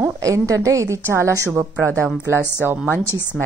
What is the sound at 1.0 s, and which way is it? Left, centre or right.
Speech, right.